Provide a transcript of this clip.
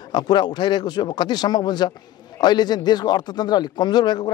कुरा उठाइरहेको छु। अब कति सम्भव हुन्छ? अहिले चाहिँ देशको अर्थतन्त्र अलिक कमजोर भएको कुरा।